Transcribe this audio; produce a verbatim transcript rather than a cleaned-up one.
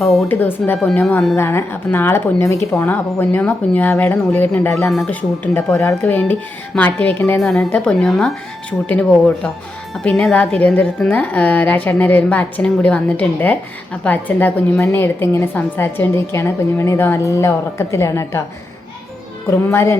അപ്പോൾ ഓട്ടി ദിവസം എന്താ പൊന്നമ്മ വന്നതാണ്. അപ്പോൾ നാളെ പൊന്നമ്മയ്ക്ക് പോകണം. അപ്പോൾ പൊന്നമ്മ കുഞ്ഞുവാവയുടെ നൂലുകെട്ടിനുണ്ടാവില്ല, അന്നൊക്കെ ഷൂട്ടുണ്ട്. അപ്പോൾ ഒരാൾക്ക് വേണ്ടി മാറ്റി വെക്കണ്ടേന്ന് പറഞ്ഞിട്ട് പൊന്നമ്മ ഷൂട്ടിന് പോകും കേട്ടോ. പിന്നെ ഇതാ തിരുവനന്തപുരത്ത് നിന്ന് രാജേട്ടനേര് വരുമ്പോൾ അച്ഛനും കൂടി വന്നിട്ടുണ്ട്. അപ്പോൾ അച്ഛൻ ദാ കുഞ്ഞുമണിനെ എടുത്ത് ഇങ്ങനെ സംസാരിച്ചുകൊണ്ടിരിക്കുകയാണ്. കുഞ്ഞുമണി ഇതാ നല്ല ഉറക്കത്തിലാണ് കേട്ടോ. കുറുമ്പന്മാർ.